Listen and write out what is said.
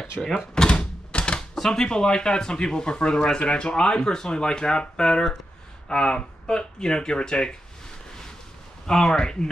Yep. Some people like that. Some people prefer the residential. I personally like that better. But, you know, give or take. All right.